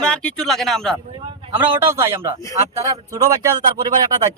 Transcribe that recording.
আর কিচ্ছু লাগে না, আমরা ওটাও চাই আমরা। আর তারা ছোট বাচ্চা আছে, তার পরিবারের একটা দায়িত্ব।